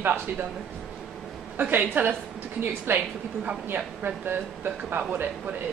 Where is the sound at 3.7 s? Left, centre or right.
Right.